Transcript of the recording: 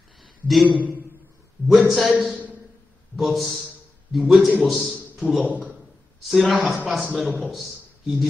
They waited, but the waiting was too long. Sarah has passed menopause. He